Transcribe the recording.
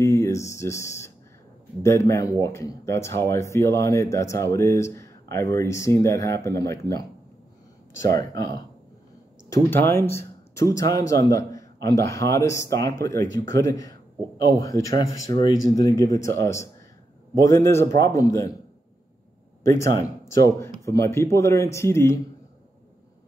Is just dead man walking. That's how I feel on it. That's how it is. I've already seen that happen. I'm like, no, sorry, Two times on the hottest stock, like you couldn't. Oh, the transfer agent didn't give it to us. Well, then there's a problem then. Big time. So for my people that are in TD,